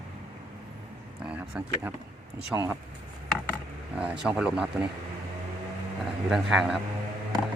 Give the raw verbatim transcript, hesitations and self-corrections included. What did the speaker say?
อ่าครับสังเกตครับในช่องครับ อ่าช่องพัดลมนะครับตัวนี้ อ่าอยู่ด้านข้างนะครับ